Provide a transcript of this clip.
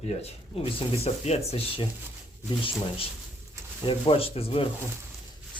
5. Ну, 85 це ще більш-менш. Як бачите, зверху.